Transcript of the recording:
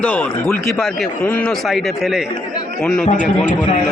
সুন্দর গোলকিপারকে অন্য সাইডে ফেলে অন্যদিকে গোল করে দিল।